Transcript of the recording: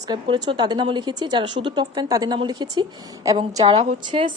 subscribe করেছো তাদের নামও লিখেছি, যারা শুধু টপ ফ্যান তাদের নামও লিখেছি, এবং যারা হচ্ছে